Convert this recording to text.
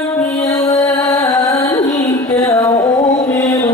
بذلك أمرت.